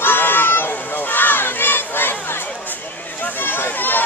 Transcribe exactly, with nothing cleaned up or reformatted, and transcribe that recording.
The only reason I even know is because me and him are friends. They said, you know.